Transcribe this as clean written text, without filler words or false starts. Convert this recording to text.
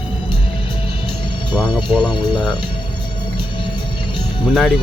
வாங்க போகலாம் உள்ள. முன்னாடி.